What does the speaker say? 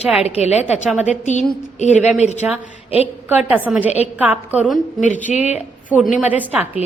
Add केलंय. त्याच्यामध्ये 3 हिरव्या मिरच्या, एक कट असं म्हणजे एक काप करून मिरची फोडणीमध्येच टाकली.